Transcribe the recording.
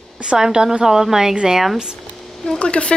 So I'm done with all of my exams. You look like a fish.